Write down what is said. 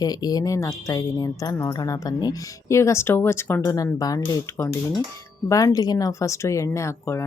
ಏನೇನು ಹಾಕ್ತಾಯಿದ್ದೀನಿ ಅಂತ ನೋಡೋಣ ಬನ್ನಿ. ಈಗ ಸ್ಟವ್ ಹಚ್ಕೊಂಡು ನಾನು ಬಾಣಲಿ ಇಟ್ಕೊಂಡಿದ್ದೀನಿ. ಬಾಣಲಿಗೆ ನಾವು ಫಸ್ಟು ಎಣ್ಣೆ ಹಾಕ್ಕೊಳ್ಳೋಣ.